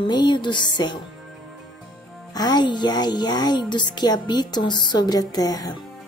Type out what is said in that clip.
Meio do céu. Ai, ai, ai dos que habitam sobre a terra.